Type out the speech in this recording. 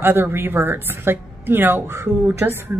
Other reverts, like, you know, who just